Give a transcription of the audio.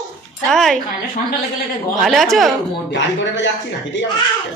High, ভালো আছো? গাড়ি করে যাচ্ছি না, হেঁটে যাবো।